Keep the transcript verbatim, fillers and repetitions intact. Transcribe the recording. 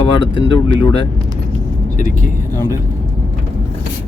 കവാടത്തിന്റെ ഉള്ളിലൂടെ ശരിക്ക് അങ്ങോട്ട്.